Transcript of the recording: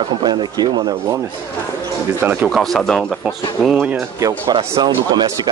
Acompanhando aqui o Manuel Gomes, visitando aqui o calçadão da Afonso Cunha, que é o coração do comércio de